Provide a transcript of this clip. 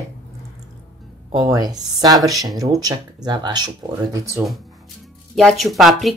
Ovo je savršen ručak za vašu porodicu. Ja ću papriku